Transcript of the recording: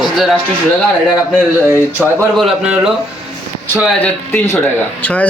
5800 টাকা। আর এটা আপনার 6 পর বল আপনার হলো 6300 টাকা।